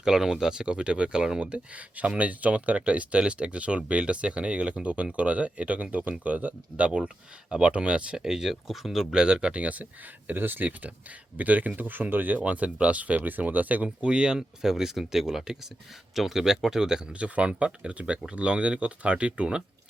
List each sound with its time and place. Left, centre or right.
0.0 s speech: centre
8.2 s speech: centre
8.6 s speech: centre
9.1 s speech: right
9.5 s speech: right
10.7 s speech: right
12.4 s speech: right
13.8 s speech: right
17.1 s speech: right